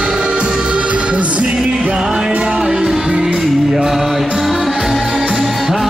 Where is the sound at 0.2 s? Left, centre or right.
Right.